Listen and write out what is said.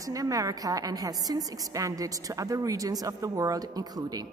America and has since expanded to other regions of the world, including.